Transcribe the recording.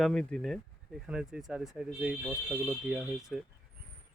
আগামী দিনে এখানে যে চারি সাইডে যেই বস্তাগুলো দেওয়া হয়েছে।